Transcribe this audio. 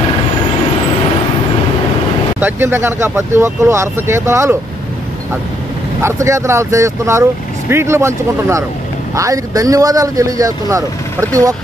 తగ్గింది కనుక ప్రతి ఒక్కరు అరసకేతనాలు చేస్తున్నారు, స్వీట్లు పంచుకుంటున్నారు, ఆయనకు ధన్యవాదాలు తెలియజేస్తున్నారు. ప్రతి ఒక్క.